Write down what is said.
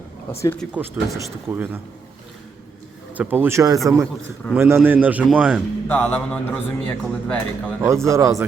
А скільки коштує ця штуковина? Це виходить, ми на неї нажимаємо. Да, але воно не розуміє, коли двері, коли не От зараза.